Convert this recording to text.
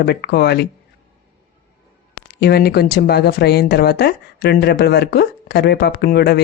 పెట్టుకోవాలి. ఇవన్నీ కొంచెం బాగా ఫ్రై అయిన తర్వాత 2 రెబ్బల వరకు కరివేపాకును కూడా.